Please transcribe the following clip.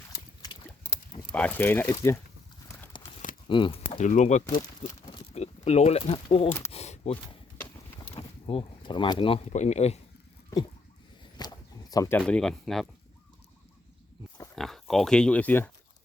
ปลาเฉยนะ FC รวมๆก็เกือบโลแล้วนะโอ้โหโอ้ย โอ้ทรมานจังเนาะไอ้พวกเอ็มเอ้ย ซ่อมจันตัวนี้ก่อนนะครับ อ่ะก็โอเคอยู่ FC นะ